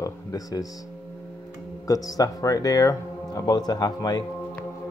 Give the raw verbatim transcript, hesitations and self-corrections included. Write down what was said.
This is good stuff right there. About to have my